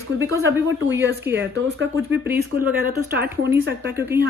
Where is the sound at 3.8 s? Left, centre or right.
Centre.